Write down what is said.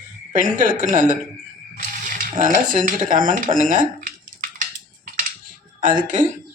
பெண்களுக்கு நல்லது. அதனால் செஞ்சுட்டு கமெண்ட் பண்ணுங்கள். அதுக்கு.